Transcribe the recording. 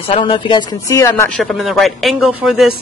I don't know if you guys can see it. I'm not sure if I'm in the right angle for this.